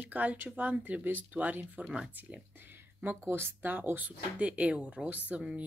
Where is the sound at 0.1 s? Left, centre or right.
Right.